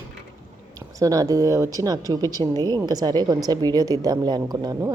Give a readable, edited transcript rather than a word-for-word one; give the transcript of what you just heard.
So నాది వచ్చి నాకు చూపించింది. ఇంకా సరే కొంచెంసేపు వీడియో తీద్దాంలే అనుకున్నాను.